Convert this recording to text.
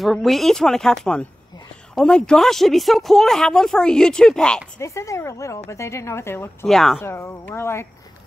We each want to catch one. Yeah. Oh my gosh, it'd be so cool to have one for a YouTube pet. They said they were little, but they didn't know what they looked like. Yeah. So we're like,